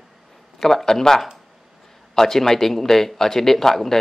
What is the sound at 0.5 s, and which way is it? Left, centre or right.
Speech, centre.